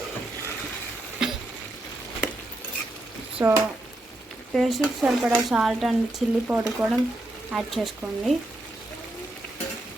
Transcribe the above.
So టేస్ట్కి సరిపడా salt and chilli powder కూడా యాడ్ చేసుకోండి.